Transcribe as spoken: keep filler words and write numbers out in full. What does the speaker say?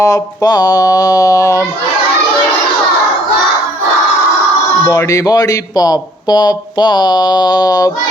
Pop. Body body pop pop pop.